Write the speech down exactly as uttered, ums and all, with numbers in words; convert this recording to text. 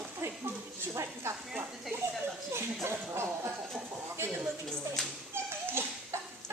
She went and got the glove. You're gonna have to take a step up. Get the movie to stay.